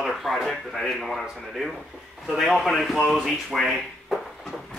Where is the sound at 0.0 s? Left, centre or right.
Centre.